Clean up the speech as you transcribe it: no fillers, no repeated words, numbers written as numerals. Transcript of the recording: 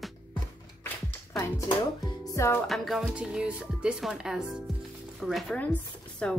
Fine too. So I'm going to use this one as a reference. So.